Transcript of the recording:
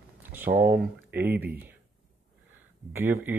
Psalm 80. Give